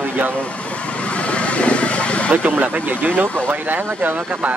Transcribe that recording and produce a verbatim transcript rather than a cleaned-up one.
Dân. Nói chung là cái gì dưới nước là quay láng hết trơn á các bạn.